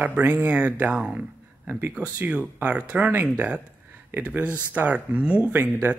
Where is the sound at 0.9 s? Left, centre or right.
Right.